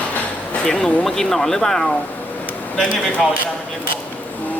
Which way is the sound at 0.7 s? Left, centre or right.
Centre.